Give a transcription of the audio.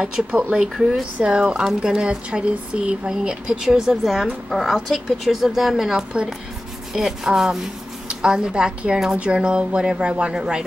Chipotle crew, so I'm gonna try to see if I can get pictures of them, or I'll take pictures of them and I'll put it on the back here, and I'll journal whatever I want to write.